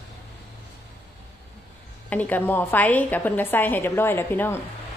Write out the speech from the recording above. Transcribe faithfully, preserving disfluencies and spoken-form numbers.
อันนี้ก็หม้อไฟกับเพิ่นก็ใส่ให้เรียบร้อยแล้วพี่น้อง